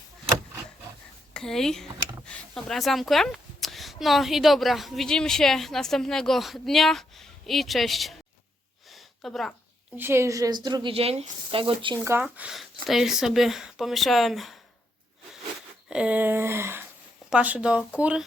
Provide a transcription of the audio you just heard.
Okej. Dobra, zamkłem. No i dobra, widzimy się następnego dnia i cześć. Dobra, dzisiaj już jest drugi dzień tego odcinka. Tutaj sobie pomieszałem paszy do kur.